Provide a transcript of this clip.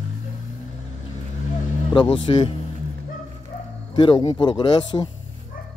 Para você ter algum progresso.